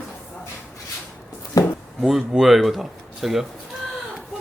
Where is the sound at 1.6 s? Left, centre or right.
Left.